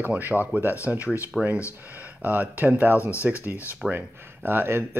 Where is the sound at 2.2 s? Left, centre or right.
Right.